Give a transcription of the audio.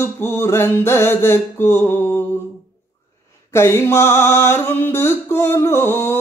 புரந்ததற்கோ கைமாறுண்டு கொலோ.